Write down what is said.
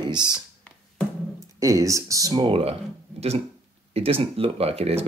Is smaller. It doesn't look like it is, but